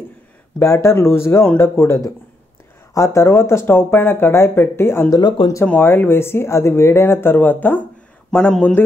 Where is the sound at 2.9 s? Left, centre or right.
Left.